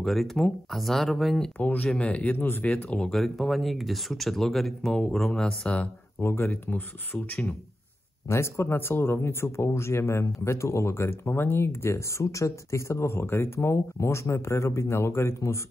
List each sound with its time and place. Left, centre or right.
0.0 s speech: centre
1.6 s speech: left
3.1 s speech: centre
6.2 s speech: left
8.3 s speech: left